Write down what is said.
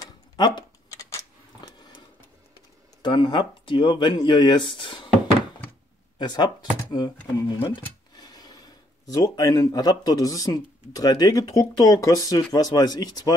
ab. Dann habt ihr, wenn ihr jetzt es habt, Moment, so einen Adapter, das ist ein 3D gedruckter, kostet, was weiß ich, 2